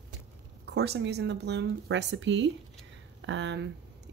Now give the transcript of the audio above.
Of course, I'm using the Bloom recipe.